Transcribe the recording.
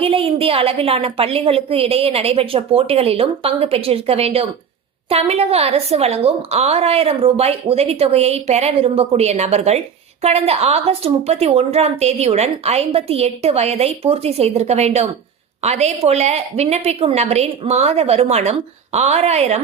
அகில இந்திய அளவிலான பள்ளிகளுக்கு இடையே நடைபெற்ற போட்டிகளிலும் பங்கு பெற்றிருக்க வேண்டும். தமிழக அரசு வழங்கும் 6000 ரூபாய் உதவித்தொகையை பெற விரும்பக்கூடிய நபர்கள் கடந்த ஆகஸ்ட் 31ஆம் தேதியுடன் 58 வயதை பூர்த்தி செய்திருக்க வேண்டும். அதேபோல விண்ணப்பிக்கும் நபரின் மாத வருமானம் 6000.